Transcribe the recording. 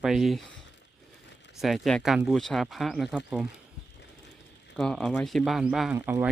ไป ใส่แจกันบูชาพระนะครับผม ก็เอาไว้ที่บ้านบ้างเอาไว้